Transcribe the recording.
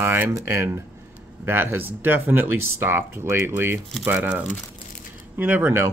Time, and that has definitely stopped lately, but you never know.